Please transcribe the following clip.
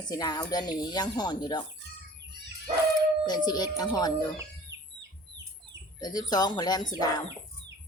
สิหนาวเดือนนี้ยังห่อนอยู่ดอก เดือน11ยังห่อนอยู่ เดือน12พอแรมสิหนาว